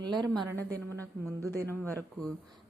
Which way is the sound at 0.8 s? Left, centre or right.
Centre.